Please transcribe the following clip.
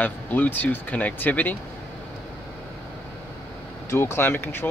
Have Bluetooth connectivity, dual climate control.